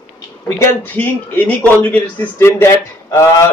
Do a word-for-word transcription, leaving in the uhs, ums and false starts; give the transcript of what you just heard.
We can think any conjugated system that uh,